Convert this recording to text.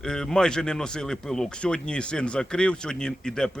Майже не носили пилок. Сьогодні син закрив, сьогодні йде пилок.